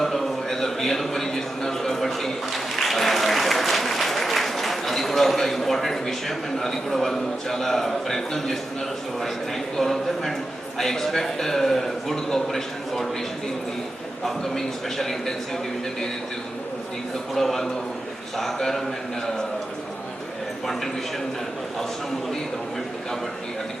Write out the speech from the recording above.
As a BLO పని చేస్తున్నారు కాబట్టి అది కూడా ఒక ఇంపార్టెంట్ విషయం. అండ్ అది కూడా వాళ్ళు చాలా ప్రయత్నం చేస్తున్నారు. So I thank all of them and I expect good cooperation and coordination in the upcoming special intensive revision ఏదైతే ఉందో, దీంట్లో కూడా వాళ్ళు సహకారం అండ్ కాంట్రిబ్యూషన్ అవసరం ఉంది గవర్నమెంట్ కాబట్టి అది.